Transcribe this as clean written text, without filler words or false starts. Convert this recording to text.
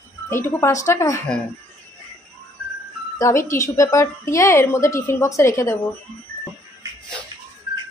এইটুকু 5 টাকা? হ্যাঁ। তো আমি টিস্যু পেপার দিয়ে এর মধ্যে টিফিন বক্সে রেখে দেবো।